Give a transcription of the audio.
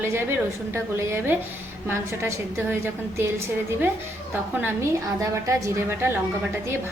যাবে, রসুনটা গলে যাবে, মাংসটা সেদ্ধ হয়ে যখন তেল ছেড়ে দিবে তখন আমি আদা বাটা, জিরে বাটা, লঙ্কা বাটা দিয়ে।